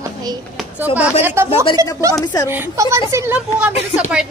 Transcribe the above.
Okay. So, babalik na po kami sa room. Papansin lang po kami sa part.